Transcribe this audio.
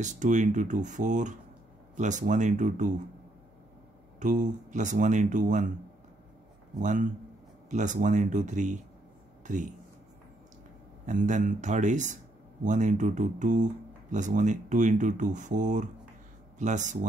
Is 2 into 2 4 plus 1 into 2 2 plus 1 into 1 1 plus 1 into 3 3. And then third is 1 into 2 2 plus 1 2 into 2 4 plus 1.